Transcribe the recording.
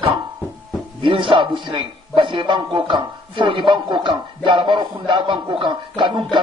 Kaŋ. Ɲiŋ saabu siriŋ, Basse bankoo kaŋ, Fooɲi bankoo kaŋ, Jalabaro Kunda bankoo kaŋ, ka duŋ